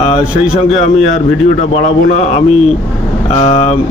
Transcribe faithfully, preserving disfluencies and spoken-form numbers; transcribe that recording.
সেই সঙ্গে আমি আর ভিডিওটা বাড়াবো না। আমি আহ,